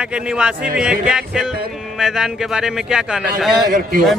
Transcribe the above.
के निवासी भी हैं, क्या खेल मैदान के बारे में क्या कहना चाहते हैं?